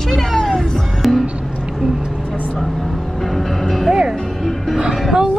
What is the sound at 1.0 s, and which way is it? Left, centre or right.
Music, centre.